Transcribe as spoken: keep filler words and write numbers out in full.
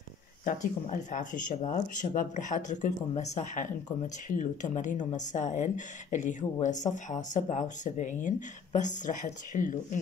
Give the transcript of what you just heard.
يعطيكم ألف عافية شباب. شباب، رح أترك لكم مساحة إنكم تحلوا تمارين ومسائل اللي هو صفحة سبعة وسبعين، بس رح تحلوا.